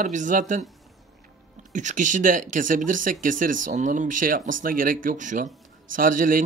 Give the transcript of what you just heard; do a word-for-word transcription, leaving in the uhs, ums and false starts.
Biz zaten üç kişi de kesebilirsek keseriz. Onların bir şey yapmasına gerek yok şu an. Sadece lane.